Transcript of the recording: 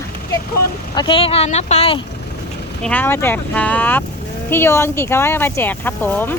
เจ็ดคน โอเคอ่ะนับไป นี่ครับเอามาแจกครับ พี่โยอังกฤษเขาให้เอามาแจกครับผม